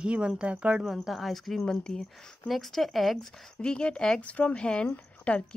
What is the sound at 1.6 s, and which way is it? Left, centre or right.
Speech, centre.